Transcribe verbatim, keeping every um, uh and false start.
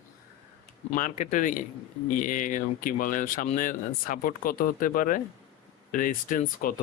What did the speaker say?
মার্কেটের ইয়ে কি বলে, সামনে সাপোর্ট কত হতে পারে, রেজিস্ট্যান্স কত।